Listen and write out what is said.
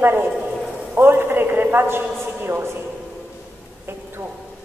Pareti, oltre crepacci insidiosi. E tu,